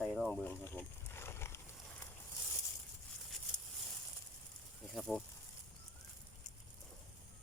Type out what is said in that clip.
ส่ลองเบิ่งครับผม นี่ครับผม